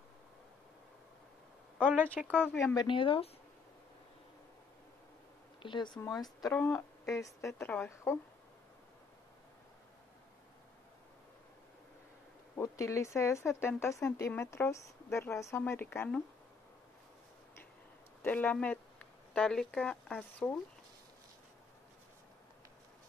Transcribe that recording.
Hola chicos, bienvenidos. Les muestro este trabajo. Utilicé 70 centímetros de raso americano, tela metálica azul.